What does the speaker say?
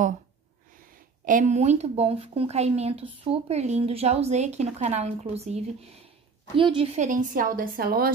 Ó, é muito bom, fica um caimento super lindo, já usei aqui no canal, inclusive. E o diferencial dessa loja